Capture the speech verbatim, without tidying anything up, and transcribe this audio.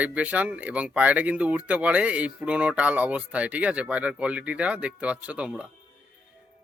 Vibration এবং পায়রাটা কিন্তু উঠতে পারে এই পুরোনো টাল অবস্থায়, ঠিক আছে? পায়রার কোয়ালিটিটা দেখতে পাচ্ছ তোমরা।